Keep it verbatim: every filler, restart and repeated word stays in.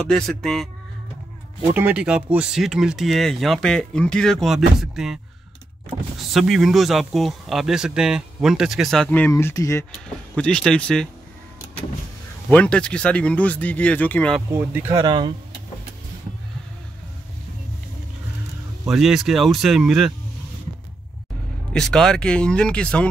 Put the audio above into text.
आप देख सकते हैं ऑटोमेटिक आपको सीट मिलती है। यहाँ पे इंटीरियर को आप देख सकते हैं, सभी विंडोज़ आपको आप देख सकते हैं वन टच के साथ में मिलती है। कुछ इस टाइप से वन टच की सारी विंडोज़ दी गई है जो कि मैं आपको दिखा रहा हूँ। और ये इसके आउटसाइड मिरर, इस कार के इंजन की साउंड।